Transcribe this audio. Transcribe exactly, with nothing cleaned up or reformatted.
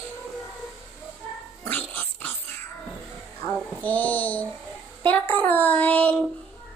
White espresso. Okay. Pero karon.